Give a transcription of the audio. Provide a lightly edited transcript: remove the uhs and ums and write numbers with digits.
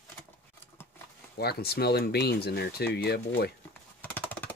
Well, I can smell them beans in there too. Yeah, boy.